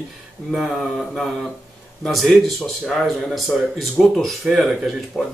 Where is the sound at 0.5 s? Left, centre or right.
Centre.